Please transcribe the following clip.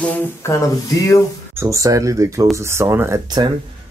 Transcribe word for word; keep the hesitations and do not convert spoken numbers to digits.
Room kind of a deal. So sadly they close the sauna at ten.